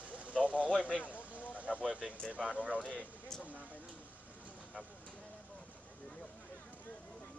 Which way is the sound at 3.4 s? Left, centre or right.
Right.